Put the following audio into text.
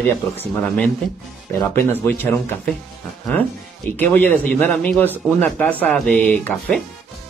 Aproximadamente, pero apenas voy a echar un café. Ajá. ¿Y qué voy a desayunar, amigos? Una taza de café.